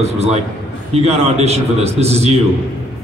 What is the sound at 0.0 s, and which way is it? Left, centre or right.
A man's voice, right.